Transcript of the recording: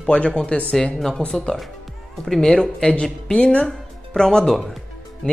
Pode acontecer no consultório. O primeiro é de pina para uma dona.